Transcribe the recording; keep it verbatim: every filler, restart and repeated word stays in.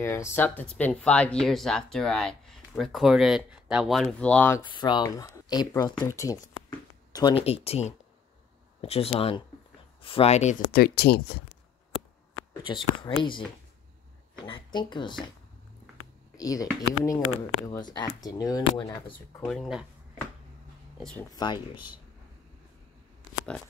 Except it's been five years after I recorded that one vlog from April thirteenth, twenty eighteen, which is on Friday the thirteenth, which is crazy. And I think it was like either evening or it was afternoon when I was recording that. It's been five years. But